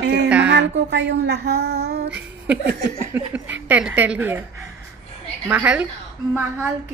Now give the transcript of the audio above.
Eh, mahal ko kayong lahat. Tell here. Mahal? Mahal.